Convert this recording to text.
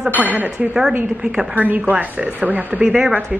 Appointment at 2:30 to pick up her new glasses, so we have to be there by 2.